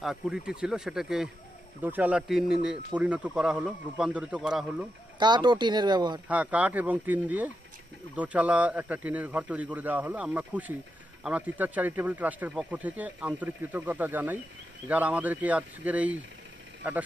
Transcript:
কুটিরটি ছিল সেটাকে দোচালা টিন পরিণত করা হলো, রূপান্তরিত করা হলো। কাঠ ও টিনের ব্যবহার। হ্যাঁ, কাঠ এবং টিন দিয়ে দোচালা একটা টিনের ঘর তৈরি করে দেওয়া হলো। আমরা খুশি। আমরা তিতাস চ্যারিটেবল ট্রাস্টের পক্ষ থেকে আন্তরিক কৃতজ্ঞতা জানাই যারা আমাদেরকে আজকের এই একটা।